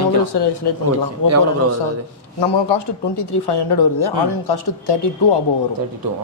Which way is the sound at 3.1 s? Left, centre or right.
Left.